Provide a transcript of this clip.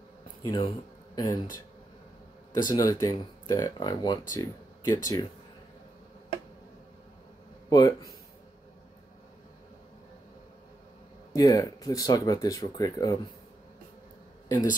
You know, and that's another thing that I want to get to. But yeah, let's talk about this real quick. In this